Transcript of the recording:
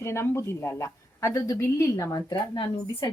ನಂಬುದಿಲ್ಲ ಅಲ್ಲ, ಅದರದ್ದು ಬಿಲ್ಲಿಲ್ಲ ಮಾತ್ರ ನಾನು.